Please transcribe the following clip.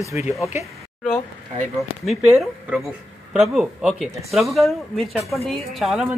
This video. Okay bro. Hi bro. మీ పేరు? ప్రభు. ప్రభు. Okay ప్రభు గారు, మీరు చెప్పండి, చాలా మంది.